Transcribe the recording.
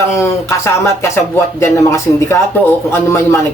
Kasama at kasabwat dyan ng mga sindikato o kung ano man yung mga.